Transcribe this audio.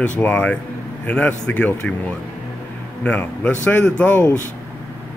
Is light, and that's the guilty one. Now, let's say that those